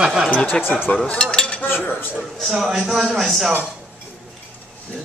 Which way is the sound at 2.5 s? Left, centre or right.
Centre.